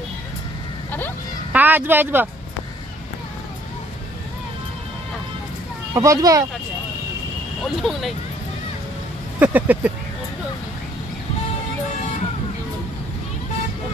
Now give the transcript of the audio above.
ଆରେ। ହଁ, ଯିବା, ଯିବା। ବାପା, ଯିବା। ଓହ୍ଲଉ ନାହିଁ।